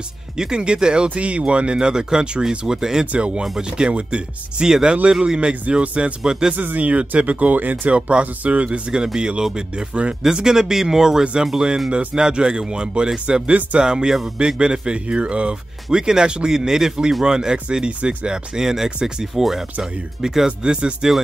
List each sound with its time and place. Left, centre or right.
0.4 s speech: centre
3.1 s speech: right
6.5 s speech: right
8.9 s speech: right
10.2 s speech: centre
19.3 s speech: centre; by 21.1 s right